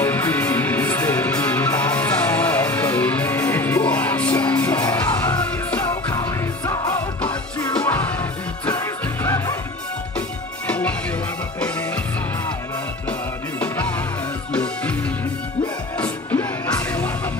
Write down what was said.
Peace, there be my suffering. All of your so-called resolve, but you are tasting pain. Oh, have you ever been inside of the new masterpiece? Have you ever